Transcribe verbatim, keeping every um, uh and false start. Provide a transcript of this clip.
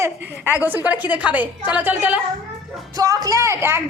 হ্যাঁ, গোসল করে খিদে খাবে। চলো চলো চলো। চকলেট এক।